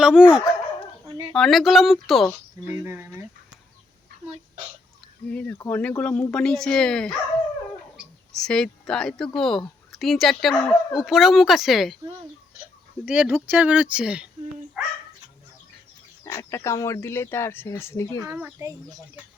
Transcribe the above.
মুখ, অনেকগুলো মুখ তো। এই দেখো অনেকগুলো মুখ বানিয়েছে। সেই তাই তো গো, তিন চারটে মুখ, উপরেও মুখ আছে, দিয়ে ঢুকছে আর বেরোচ্ছে। একটা কামড় দিলেই তার শেষ নাকি?